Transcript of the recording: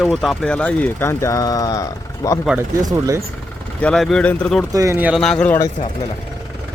होतं आपल्या याला हे काय त्या वाफे पाडायचं ते सोडलंय, त्याला बेड यंत्र जोडतोय आणि याला नागर जोडायचं आपल्याला.